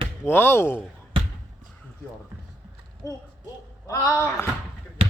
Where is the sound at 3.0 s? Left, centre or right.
Left.